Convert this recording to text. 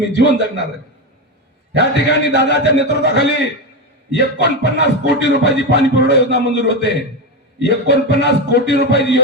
जीवन जगणार आहे. या ठिकाणी दादाच्या नेतृत्वाखाली 49 कोटी रुपयाची पाणी पुरवठा योजना मंजूर होते. 49 कोटी रुपयाची.